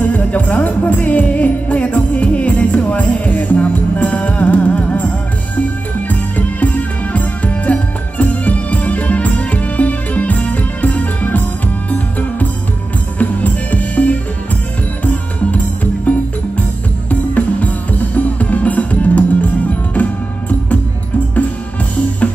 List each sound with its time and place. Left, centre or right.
0.0 s music: left
6.0 s music: left
15.5 s music: left